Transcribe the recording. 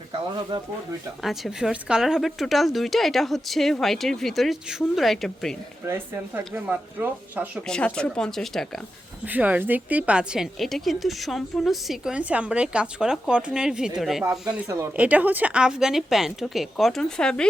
Colour হবে আপু দুইটা। আচ্ছা ভিউয়ার্স, কালার হবে টোটাল দুইটা। এটা হচ্ছে হোয়াইটের ভিতরে সুন্দর একটা print. Price same থাকবে মাত্র 750 টাকা। 750 টাকা। ভিউয়ার্স, দেখতেই পাচ্ছেন, এটা কিন্তু সম্পূর্ণ সিকোয়েন্স আমরা কাজ করা কটনের ভিতরে। এটা আফগানি সালোয়ার। এটা হচ্ছে আফগানি প্যান্ট, ওকে, কটন ফ্যাব্রিক।